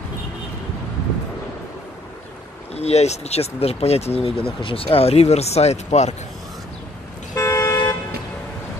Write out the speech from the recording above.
Я, если честно, даже понятия не имею, где нахожусь. А, Riverside Park.